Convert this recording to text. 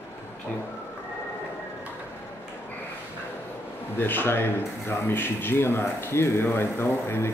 Aqui. Deixar ele dar uma mexidinha aqui, viu? Então ele